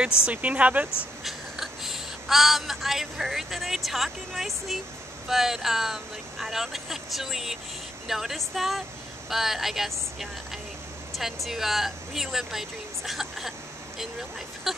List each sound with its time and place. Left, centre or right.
0.3 s speech: centre
1.2 s speech: centre
14.7 s speech: centre